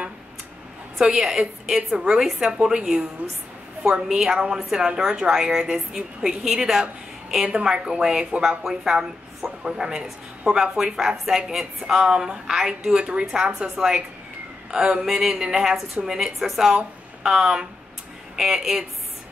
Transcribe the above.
So yeah, it's really simple to use. For me, I don't want to sit under a dryer. This, you heat it up in the microwave for about 45 minutes, for about 45 seconds. I do it 3 times, so it's like a minute and a half to 2 minutes or so. And it's